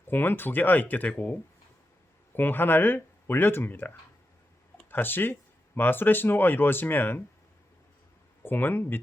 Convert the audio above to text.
공은 두 개가 있게 되고 공 하나를 올려둡니다. 다시 마술의 신호가 이루어지면 공은